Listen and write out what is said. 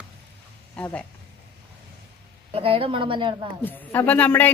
അതെ. ഏലക്കായുടെ മണം തന്നെ. അപ്പൊ നമ്മുടെ.